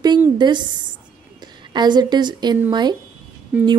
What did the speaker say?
This as it is in my new.